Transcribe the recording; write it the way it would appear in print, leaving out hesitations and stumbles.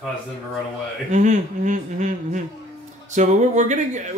Caused them to run away. So but we're gonna.